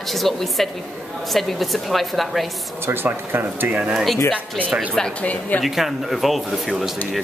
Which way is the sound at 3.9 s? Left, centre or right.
Centre.